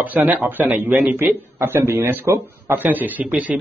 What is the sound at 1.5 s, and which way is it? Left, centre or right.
Speech, right.